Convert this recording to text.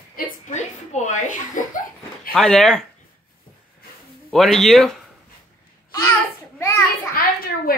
It's Brief Boy. Hi there. What are you? He's underwear.